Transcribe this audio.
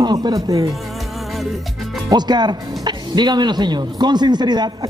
No, espérate. Oscar. Dígamelo, señor. Con sinceridad, ¿a